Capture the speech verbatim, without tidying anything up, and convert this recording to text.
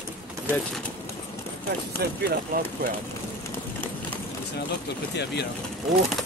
Gdje će? Sad će se bira flasku ja. Se na doktor kod tija bira. Uh.